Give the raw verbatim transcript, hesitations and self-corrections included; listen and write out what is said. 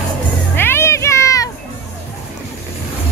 There you go.